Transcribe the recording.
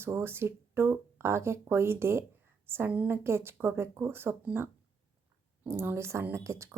ಸೋಸಿಟ್ಟು ಹಾಗೆ ಕೊಯ್ದೆ. ಸಣ್ಣಕ್ಕೆ ಹೆಚ್ಕೋಬೇಕು ಸೊಪ್ಪನ್ನ. ನೋಡಿ, ಸಣ್ಣಕ್ಕೆ.